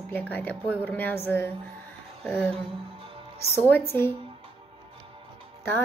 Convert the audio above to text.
Plecate. Apoi urmează soții,